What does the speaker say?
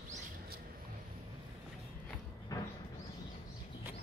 (no speech)